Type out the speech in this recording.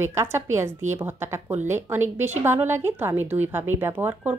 কাঁচা পেঁয়াজ দিয়ে ভর্তাটা করলে অনেক বেশি ভালো লাগে, তো আমি দুইভাবেই ব্যবহার করব।